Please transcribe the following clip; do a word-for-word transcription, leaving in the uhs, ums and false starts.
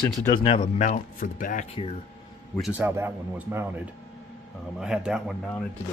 Since it doesn't have a mount for the back here, which is how that one was mounted, um, I had that one mounted to the